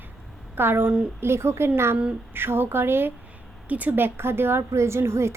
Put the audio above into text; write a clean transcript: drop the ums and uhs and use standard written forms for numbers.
কারণ লেখকের নাম সহকারে কিছু ব্যাখ্যা দেওয়ার প্রয়োজন হয়ে।